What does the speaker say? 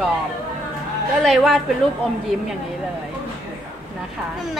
รอบ ก็เลยวาดเป็นรูปอมยิ้มอย่างนี้เลย นะคะ